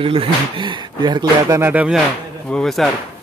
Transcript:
Dulu biar kelihatan adamnya besar.